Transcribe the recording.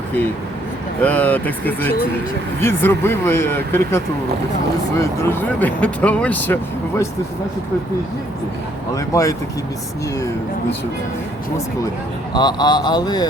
Так сказати, він зробив карикатуру, так сказати, своєї дружини, тому що ви бачите, що начебто ті жінки, але має такі міцні, значить, мускули. Але